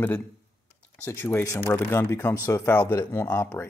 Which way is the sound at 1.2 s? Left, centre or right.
Left.